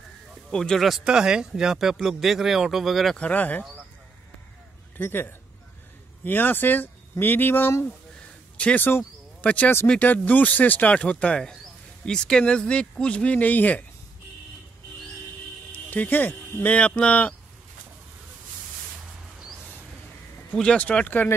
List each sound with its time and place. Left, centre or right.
0.5 s speech: centre
0.8 s speech: centre
3.2 s speech: left
4.9 s a man's voice: left
8.5 s speech: centre
15.7 s speech: left
20.5 s speech: centre